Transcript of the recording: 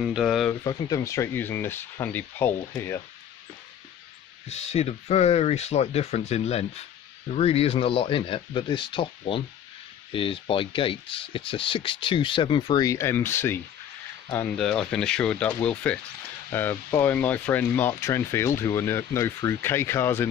And if I can demonstrate using this handy pole here, you see the very slight difference in length. There really isn't a lot in it, but this top one is by Gates. It's a 6273 MC, and I've been assured that will fit. By my friend Mark Trenfield, who I know through K-Cars in